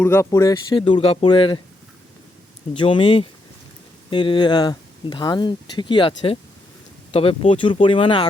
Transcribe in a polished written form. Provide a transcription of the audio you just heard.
দুর্গাপুরে এসেছি। দুর্গাপুরের জমি ধান ঠিকই আছে, তবে প্রচুর পরিমাণে।